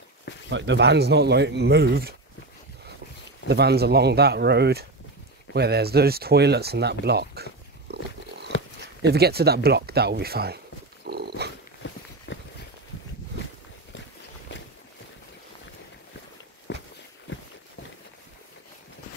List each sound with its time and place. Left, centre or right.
0.5 s speech: right
3.4 s speech: right
8.5 s purr: left
9.0 s speech: right
11.1 s dog: right
11.8 s walk: left
12.3 s a sound: left
16.7 s walk: left